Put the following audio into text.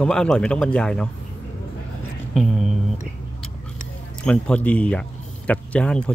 คำว่าอร่อยไม่ต้องบรรยายเนาะ มันพอดีอ่ะจัดจ้านพอ